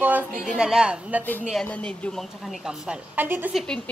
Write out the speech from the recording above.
Tapos, di dinala. Natid ni, ano, ni Jumong tsaka ni Kambal. Andito si Pimpi.